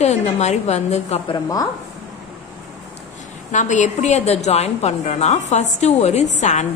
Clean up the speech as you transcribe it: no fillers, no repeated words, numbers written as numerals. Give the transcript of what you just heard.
இந்த மாதிரி வந்ததுக்கு அப்புறமா நம்ம எப்படி அதை ஜாயின் பண்றோம்னா, ஃபர்ஸ்ட் ஒரு சாண்ட்.